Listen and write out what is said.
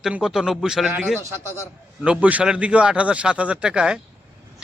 কত 90 সালের দিকে? 7,000। 90 সালের দিকেও 8,000 7,000 টাকায়।